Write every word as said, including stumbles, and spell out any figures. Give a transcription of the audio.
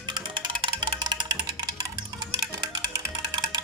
(no speech)